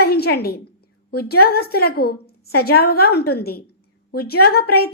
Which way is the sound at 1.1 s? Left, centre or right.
Left.